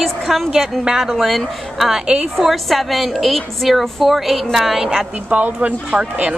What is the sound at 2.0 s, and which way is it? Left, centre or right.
Speech, right.